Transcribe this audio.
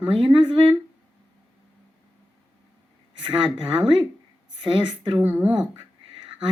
Ми її назвемо? Згадали? Це струмок. А